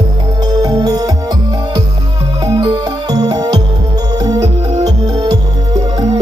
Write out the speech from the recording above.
(no speech)